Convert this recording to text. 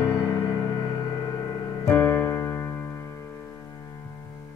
(no speech)